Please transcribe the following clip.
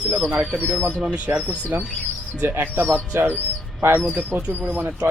এবং আরেকটা ভিডিওর মাধ্যমে আমি শেয়ার করছিলাম যে একটা বাচ্চার পায়ের মধ্যে প্রচুর পরিমাণে।